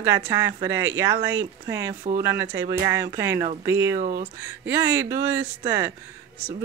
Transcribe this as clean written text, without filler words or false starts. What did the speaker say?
Got time for that. Y'all ain't paying food on the table. Y'all ain't paying no bills. Y'all ain't doing stuff.